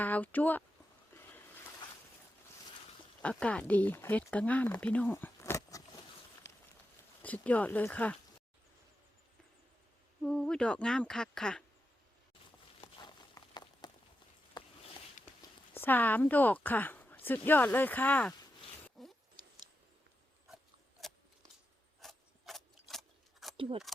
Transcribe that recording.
าวจั๊วะ อากาศดี เห็ดก็งามพี่น้อง สุดยอดเลยค่ะ อู้ย ดอกงามคักค่ะ สามดอกค่ะ สุดยอดเลยค่ะ จวด